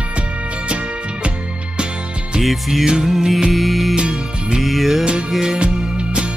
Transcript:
If you need me again.